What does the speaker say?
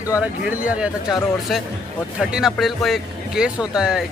द्वारा घेर लिया गया था चारों ओर से। और 13 अप्रैल को एक केस होता है।